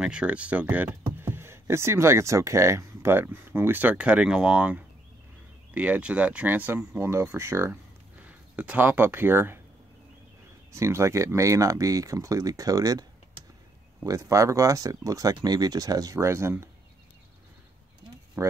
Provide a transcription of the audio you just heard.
Make sure it's still good. It seems like it's okay, but when we start cutting along the edge of that transom, we'll know for sure. The top up here seems like it may not be completely coated with fiberglass. It looks like maybe it just has resin.